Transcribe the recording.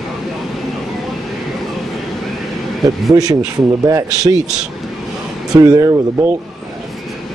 Got bushings from the back seats through there with a bolt.